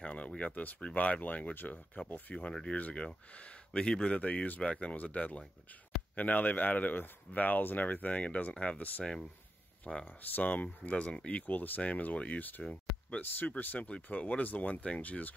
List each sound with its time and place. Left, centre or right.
0.0 s a sound: left
0.4 s speech: left
2.5 s speech: centre
4.2 s speech: left
10.0 s speech: left
11.4 s speech: left
14.0 s speech: left